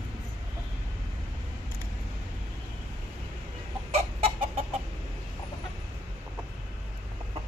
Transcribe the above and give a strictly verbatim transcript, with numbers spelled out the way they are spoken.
(no speech)